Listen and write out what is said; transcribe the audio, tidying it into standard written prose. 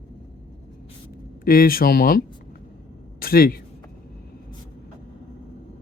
এ সমান 3।